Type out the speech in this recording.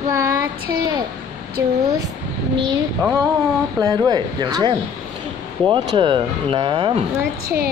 Water, juice, milk. อ๋อ แปลด้วย อย่างเช่น water น้ำ Water.